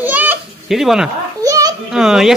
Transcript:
फेरि भन।